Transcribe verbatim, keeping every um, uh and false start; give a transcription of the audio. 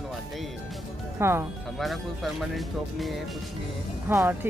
आते ही है। हाँ। हमारा कोई परमानेंट शॉप नहीं है, कुछ नहीं है। हाँ, ठीक।